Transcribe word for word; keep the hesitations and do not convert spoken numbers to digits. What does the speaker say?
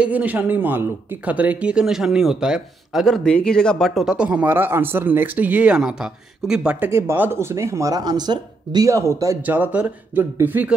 की निशानी मान लो कि खतरे की एक निशानी होता है। अगर दे की जगह बट होता तो हमारा आंसर नेक्स्ट ये आना था, क्योंकि बट के बाद उसने हमारा आंसर दिया होता है। ज़्यादातर जो डिफिकल्ट।